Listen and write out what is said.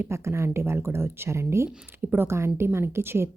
పక్కన ఆంటీ వాళ్ళు కూడా వచ్చారండి. ఇప్పుడు ఒక ఆంటీ మనకి చేతి.